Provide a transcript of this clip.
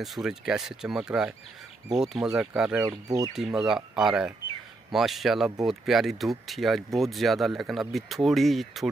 सूरज कैसे चमक रहा है, बहुत मज़ा कर रहा है और बहुत ही मज़ा आ रहा है माशाअल्लाह। बहुत प्यारी धूप थी आज, बहुत ज़्यादा, लेकिन अभी थोड़ी थोड़ी।